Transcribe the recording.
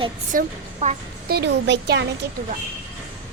ടിക്കറ്റ്സും 10 രൂപയ്ക്കാണ് കിട്ടുക.